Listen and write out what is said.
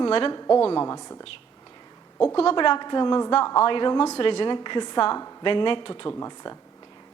Olmamasıdır. Okula bıraktığımızda ayrılma sürecinin kısa ve net tutulması.